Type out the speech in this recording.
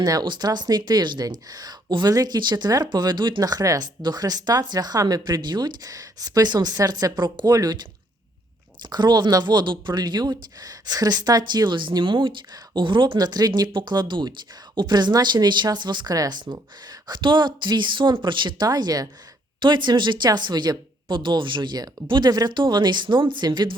У Страсний тиждень. У Великий четвер поведуть на хрест, до хреста цвяхами приб'ють, списом серце проколють, кров на воду прольють, з хреста тіло знімуть, у гроб на 3 дні покладуть, у призначений час воскресну. Хто твій сон прочитає, той цим життя своє подовжує, буде врятований сном цим від.